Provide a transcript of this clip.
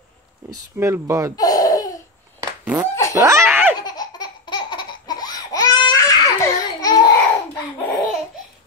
You smell bad. Ah!